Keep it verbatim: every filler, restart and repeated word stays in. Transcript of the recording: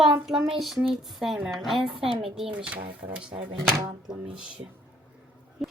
Bantlama işini hiç sevmiyorum. En sevmediğim iş arkadaşlar benim bantlama işi.